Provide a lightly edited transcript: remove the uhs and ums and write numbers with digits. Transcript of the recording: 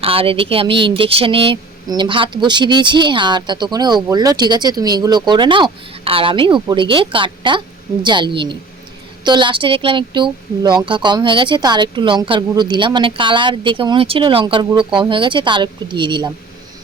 আর এদিকে আমি ইন্ডাকশানে ভাত বসিয়ে দিয়েছি। আর ততক্ষণে ও বললো ঠিক আছে তুমি এগুলো করে নাও, আর আমি উপরে গিয়ে কাঠটা জ্বালিয়ে নিই। তো লাস্টে দেখলাম একটু লঙ্কা কম হয়ে গেছে, তার একটু লঙ্কার গুঁড়ো দিলাম, মানে কালার দেখে মনে হচ্ছিলো লঙ্কার গুঁড়ো কম হয়ে গেছে, তার একটু দিয়ে দিলাম।